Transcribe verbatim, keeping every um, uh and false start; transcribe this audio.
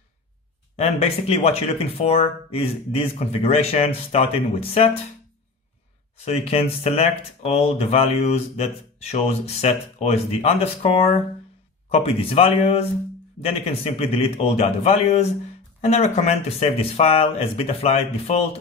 And basically what you're looking for is this configuration starting with set. So you can select all the values that shows set O S D underscore, copy these values, then you can simply delete all the other values. And I recommend to save this file as Betaflight default.